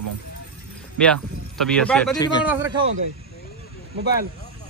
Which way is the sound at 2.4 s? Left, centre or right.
Centre.